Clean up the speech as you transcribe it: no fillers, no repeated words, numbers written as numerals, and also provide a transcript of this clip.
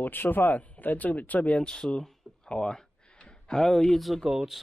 吃饭，在这边吃，好吧。还有一只狗吃。